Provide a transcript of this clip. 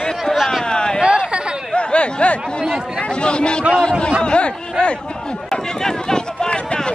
Hei, hei. Hei, hei.